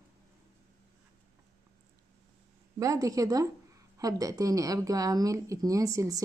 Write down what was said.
بعد كده هبدأ تاني ارجع اعمل 2 سلسلة.